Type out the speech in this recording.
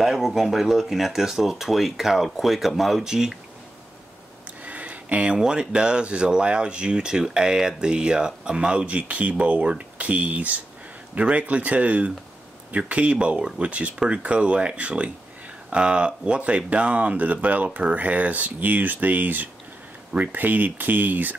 Today we're going to be looking at this little tweak called QuickEmoji. And what it does is allows you to add the emoji keyboard keys directly to your keyboard, which is pretty cool actually. What they've done, the developer has used these repeated keys